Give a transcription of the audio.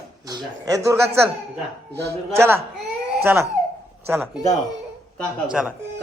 जा. ए दुर्गा, चल. जा जा दुर्गा. चला चला चला. जाओ काका. चला.